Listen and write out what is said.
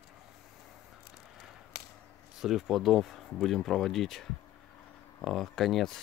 Срыв плодов будем проводить конец